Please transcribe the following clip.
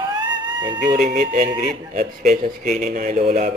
And during meet and greet at special screening ng Hello Love.